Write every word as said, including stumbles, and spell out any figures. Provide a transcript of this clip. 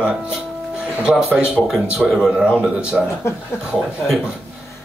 Like, I'm glad Facebook and Twitter weren't around at the time.